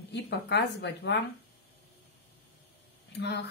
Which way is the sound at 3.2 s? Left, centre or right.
Left.